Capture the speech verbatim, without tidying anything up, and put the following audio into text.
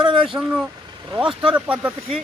రిజర్వేషన్ను రోస్టర్ పద్ధతికి.